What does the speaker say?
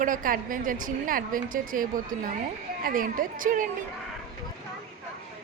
కూడా ఒక అడ్వెంచర్, చిన్న అడ్వెంచర్ చేయబోతున్నాము. అదేంటో చూడండి.